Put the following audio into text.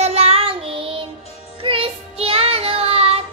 Dalangin, Kristiyano at